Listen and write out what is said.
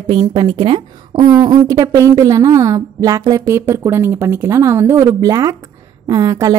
Paint பண்ணிக்கிறேன். உங்ககிட்ட paint இல்லைன்னா Black colour paper கூட நீங்கள் பண்ணிக்கலாம். நான் வந்து ஒரு Black colour.